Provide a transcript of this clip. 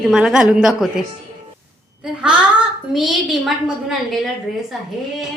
तुम्हाला घालून दाखवते. तर हा मी डीमार्ट मधून आणलेला ड्रेस आहे.